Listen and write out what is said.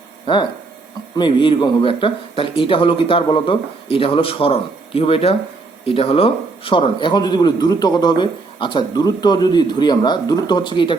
হ্যাঁ, মেবি এরকম হবে একটা। তাহলে এটা হলো কি তার বলতো? এটা হলো সরণ। কি হবে এটা? এটা হলো সরণ। এখন যদি বলি দূরত্ব কত হবে? আচ্ছা, দূরত্ব যদি ধরি আমরা, দূরত্ব হচ্ছে কি এটা।